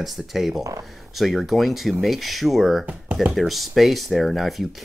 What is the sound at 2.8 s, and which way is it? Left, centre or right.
Speech, right.